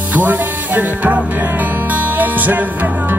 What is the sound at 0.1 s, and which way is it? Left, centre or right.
Music, right.